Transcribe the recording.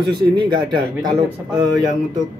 Khusus ini nggak ada. Kalau yang untuk